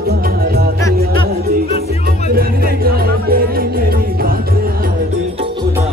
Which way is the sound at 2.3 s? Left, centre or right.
Right.